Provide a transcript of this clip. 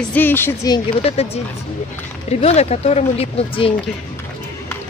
Везде ищет деньги. Вот это ребенок, которому липнут деньги.